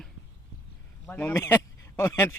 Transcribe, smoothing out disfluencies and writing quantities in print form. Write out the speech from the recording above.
บ่แม่น บ่แม่น